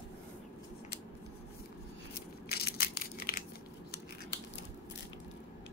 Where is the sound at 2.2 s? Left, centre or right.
Left.